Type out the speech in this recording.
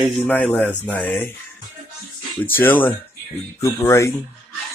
Crazy night last night, eh? We chilling, we recuperating.